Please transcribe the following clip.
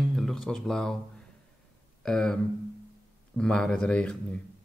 De lucht was blauw. Maar het regent nu.